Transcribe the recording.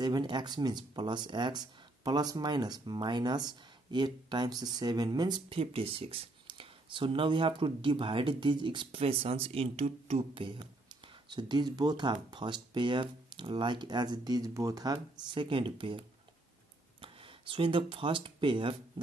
7x means plus x, plus minus minus, 8 times 7 means 56. So now we have to divide these expressions into two pairs. So these both are first pair, like as these both are second pair. So in the first pair,